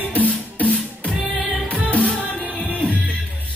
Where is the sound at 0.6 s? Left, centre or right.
Left.